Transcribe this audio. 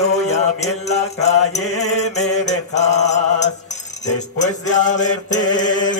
Y a mí en la calle me dejas, después de haberte.